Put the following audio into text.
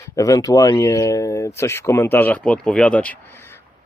Ewentualnie coś w komentarzach poodpowiadać.